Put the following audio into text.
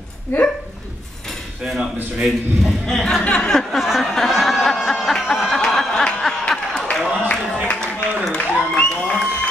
Stand up, Mr. Hayden. I want you to take some photos here, my boss.